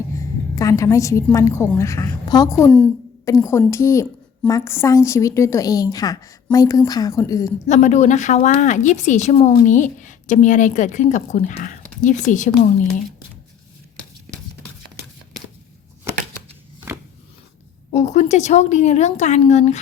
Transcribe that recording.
การทำให้ชีวิตมั่นคงนะคะ เพราะคุณเป็นคนที่มักสร้างชีวิตด้วยตัวเองค่ะ ไม่พึ่งพาคนอื่น เรามาดูนะคะว่า 24 ชั่วโมงนี้จะมีอะไรเกิดขึ้นกับคุณค่ะ 24 ชั่วโมงนี้ โอ้คุณจะโชคดีในเรื่องการเงิน